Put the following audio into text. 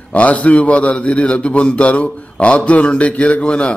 ఆస్తి వివాదాలు తీరి లబ్ధి పొందుతారు. ఆప్తుల నుండి కీలకమైన